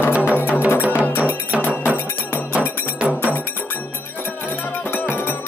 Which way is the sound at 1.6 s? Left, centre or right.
Left.